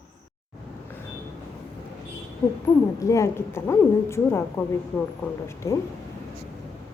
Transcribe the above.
ಉಪ್ಪು ಮೊದಲೇ ಆಗಿತ್ತಲ್ಲ, ಇನ್ನೊಂದು ಚೂರು ಹಾಕ್ಕೋಬೇಕು ನೋಡಿಕೊಂಡು ಅಷ್ಟೇ.